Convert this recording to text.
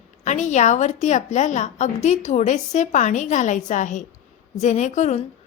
आणि यावरती आपल्याला अगदी थोडेसे पाणी घालायचं आहे, जेणेकरून.